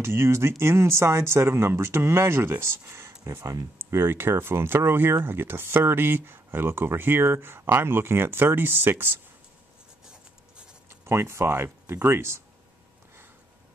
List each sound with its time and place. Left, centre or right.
0.0 s speech: right
10.9 s speech: right